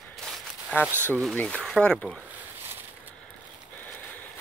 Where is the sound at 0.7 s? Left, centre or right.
Left.